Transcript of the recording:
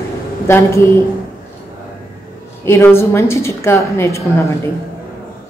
దానికి ఈరోజు మంచి చిట్కా నేర్చుకుందామండి.